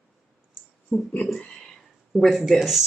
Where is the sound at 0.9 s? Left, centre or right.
Left.